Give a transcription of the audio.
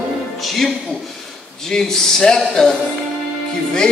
Tipo de seta que veio.